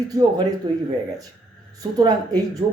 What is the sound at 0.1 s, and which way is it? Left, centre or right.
Speech, centre.